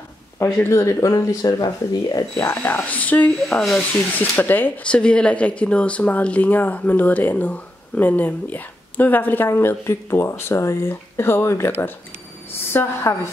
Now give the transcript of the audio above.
Og hvis jeg lyder lidt underligt, så er det bare fordi, at jeg er syg og har været syg de sidste par dage. Så vi har heller ikke rigtig nået så meget længere med noget af det andet. Men ja, nu er vi i hvert fald i gang med at bygge bord, så jeg håber, vi bliver godt. Så har vi